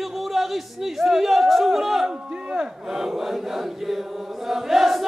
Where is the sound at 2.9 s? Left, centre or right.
Centre.